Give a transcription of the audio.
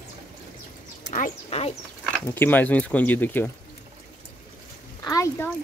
Ai, ai. Aqui mais um escondido aqui, ó. Ai, dói.